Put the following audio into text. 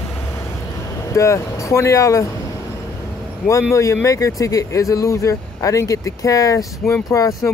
The $20 1 million maker ticket is a loser. I didn't get the cash win prize symbol.